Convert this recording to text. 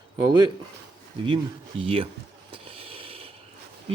Але він є.